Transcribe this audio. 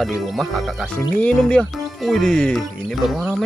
Di rumah kakak kasih minum dia. Widih, ini berwarna